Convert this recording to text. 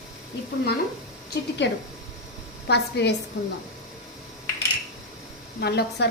ఇప్పుడు మనం చిటికెడు పసుపు వేసుకుందాం. మళ్ళీ ఒకసారి.